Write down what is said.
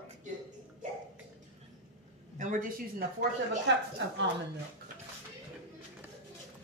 And we're just using a fourth of a cup of almond milk.